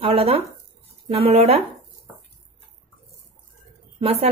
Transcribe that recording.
அவ்வளோதான், நம்மளோட மசாலா.